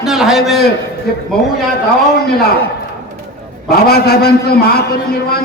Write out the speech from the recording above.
Highway हे महू या गावाहून नेला. बाबासाहेबांचं महापरिनिर्वाण.